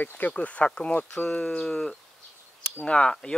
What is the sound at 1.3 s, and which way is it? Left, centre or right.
Speech, centre.